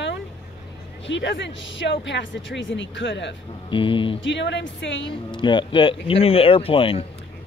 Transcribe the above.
He doesn't show past the trees, and he could have. Mm-hmm. Do you know what I'm saying? Yeah, you mean the airplane?